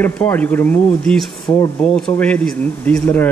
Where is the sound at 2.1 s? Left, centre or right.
Centre.